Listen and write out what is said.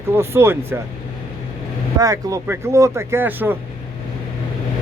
Пекло сонця. Пекло, пекло таке, що.